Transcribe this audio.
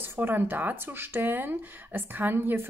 Herausfordernd darzustellen. Es kann hier